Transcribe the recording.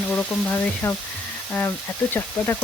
ওরকমভাবে সব এত চটপটা।